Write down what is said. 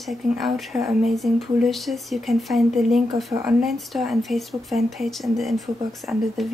Checking out her amazing Poolicious. You can find the link of her online store and Facebook fan page in the info box under the